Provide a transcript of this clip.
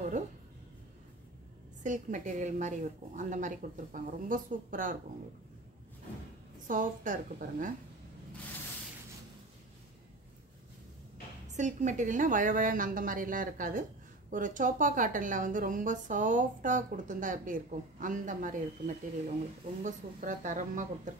ஒரு silk material மாதிரி இருக்கும், அந்த மாதிரி கொடுத்துருப்பாங்க. ரொம்ப சூப்பராக இருக்கும் உங்களுக்கு, சாஃப்டாக இருக்குது பாருங்கள். சில்க் மெட்டீரியல்னால் வழவழன்னு அந்த மாதிரிலாம் இருக்காது. ஒரு சோப்பா காட்டனில் வந்து ரொம்ப சாஃப்டாக கொடுத்துருந்தா எப்படி இருக்கும் அந்த மாதிரி இருக்குது மெட்டீரியல் உங்களுக்கு. ரொம்ப சூப்பராக தரமாக கொடுத்துருக்காங்க.